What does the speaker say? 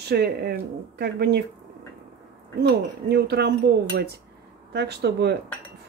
Как бы не утрамбовывать так, чтобы